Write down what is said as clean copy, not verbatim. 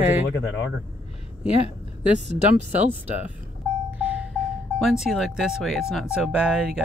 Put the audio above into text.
Take a look at that auger. Yeah, this dump sells stuff. Once you look this way, it's not so bad. You got